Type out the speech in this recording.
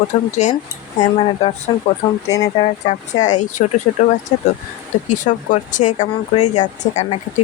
প্রথম ট্রেন, মানে দর্শন প্রথম ট্রেনে তারা চাপছে। আর এই ছোটো ছোটো বাচ্চা তো তো কী সব করছে, কেমন করে যাচ্ছে, কান্নাকাটি।